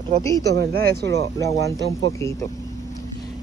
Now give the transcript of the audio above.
Rotitos, ¿verdad? Eso lo aguanta un poquito.